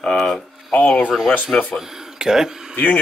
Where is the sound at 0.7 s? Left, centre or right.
Left.